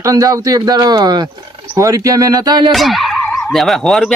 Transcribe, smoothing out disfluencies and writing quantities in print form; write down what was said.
પાટણ જાવ તો એક દાડો 100 રૂપિયા મેં નતા આલ્યા તો. હવે 100 રૂપિયા.